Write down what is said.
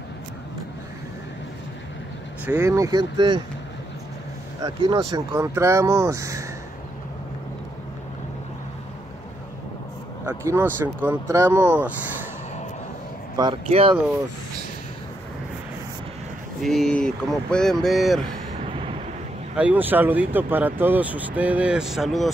Sí, mi gente, aquí nos encontramos. Aquí nos encontramos parqueados. Y como pueden ver, hay un saludito para todos ustedes. Saludos.